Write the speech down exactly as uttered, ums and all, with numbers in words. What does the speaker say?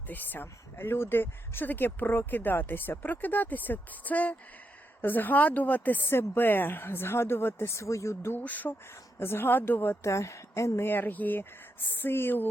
Люди, що таке прокидатися? Прокидатися — це згадувати себе, згадувати свою душу, згадувати енергії, силу.